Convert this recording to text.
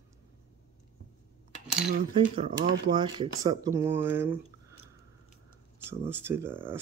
I think they're all black except the one. So let's do this.